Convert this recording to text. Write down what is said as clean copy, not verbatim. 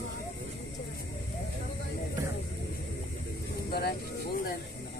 ধরেন বললেন।